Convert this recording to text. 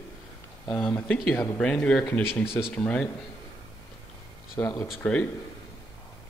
I think you have a brand new air conditioning system, right? So that looks great.